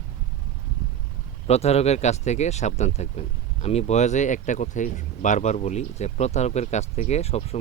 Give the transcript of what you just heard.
প্রতারকের কাছ থেকে সাবধান থাকবেন। আমি ভয়েসে একটা কথাই বারবার বলি যে প্রতারকের কাছ থেকে সবসময়।